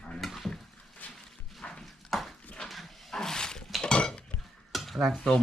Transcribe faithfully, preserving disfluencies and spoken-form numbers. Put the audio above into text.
กำลังต้ม